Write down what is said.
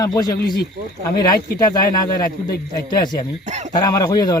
বসে গেছি আমি, রাত কিটা যায় না যায় রাত দায়িত্ব আছি আমি, তারা আমার হয়ে যাওয়া।